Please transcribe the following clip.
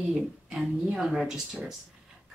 and neon registers.